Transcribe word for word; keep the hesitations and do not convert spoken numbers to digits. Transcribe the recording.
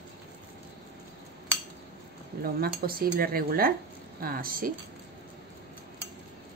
Lo más posible regular, así.